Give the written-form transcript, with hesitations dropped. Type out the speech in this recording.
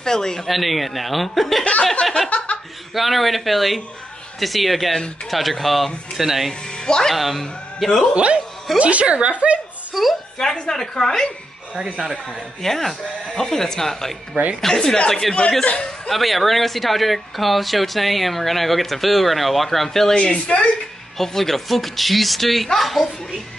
Philly. I'm ending it now. We're on our way to Philly to see you again, Todrick Hall, tonight. What? Yeah. Who? What? Who? T-shirt reference? Who? Drag is not a crime? Drag is not a crime. Yeah. Hopefully that's not like... Right? Hopefully that's like in focus. But yeah, we're gonna go see Todrick Hall's show tonight, and we're gonna go get some food. We're gonna go walk around Philly. Cheesesteak? And hopefully get a fucking cheesesteak. Not hopefully.